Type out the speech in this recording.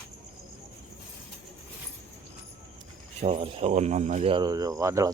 સવાર સવારનો નજારો જો, વાદળા.